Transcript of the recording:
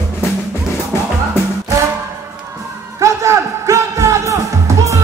ครับอาจารย์เครื่องตรา